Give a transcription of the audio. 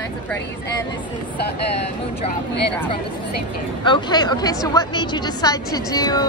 Nights at Freddy's, and this is Moondrop, and it's from the same game. Okay, so what made you decide to do